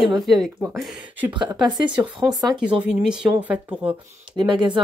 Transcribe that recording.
Ma fille avec moi. Je suis passée sur France 5, ils ont fait une mission en fait pour les magasins.